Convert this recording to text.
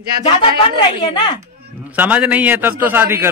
ज्यादा बन रही है ना। समझ नहीं है तब तो शादी कर।